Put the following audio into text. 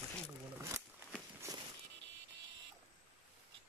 Wala.